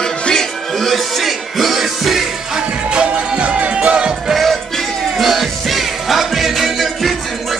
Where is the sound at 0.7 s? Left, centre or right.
Centre.